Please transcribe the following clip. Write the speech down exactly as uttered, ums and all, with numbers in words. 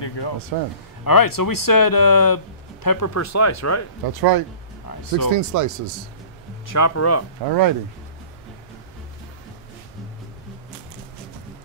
To go. That's right. All right, so we said uh, pepper per slice, right? That's right. All right, sixteen so slices. Chop her up. All righty.